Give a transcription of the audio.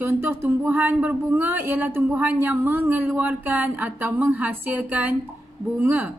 Contoh tumbuhan berbunga ialah tumbuhan yang mengeluarkan atau menghasilkan bunga.